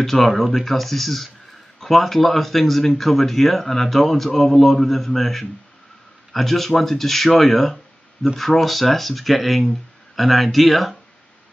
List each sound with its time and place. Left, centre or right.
0.0 s speech: centre